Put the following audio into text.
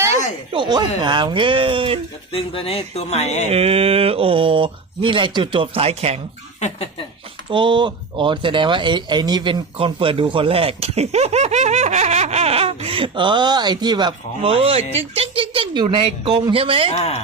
ใช่ โอ้ยหามเงย กระตึงตัวนี้ตัวใหม่ เออโอ้นี่แหละจุดจบสายแข็ง โอ้โอ้แสดงว่าไอ้นี่เป็นคนเปิดดูคนแรก เออ ไอ้ที่แบบ ของใหม่ โอ้ยจึ๊กจึ๊กจึ๊กจึ๊กอยู่ในกรงใช่ไหม อ่า